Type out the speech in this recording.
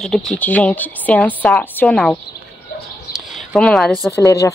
Do kit, gente, sensacional. Vamos lá, dessa fileira já.